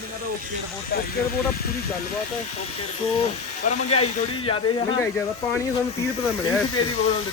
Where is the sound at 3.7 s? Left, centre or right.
Centre.